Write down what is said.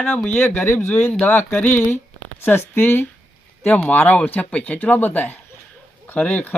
અને મુએ ગરીબ જોઈને દવા કરી સસ્તી, તે મારા ઓછા પૈસા ચલા બધા ખરેખર.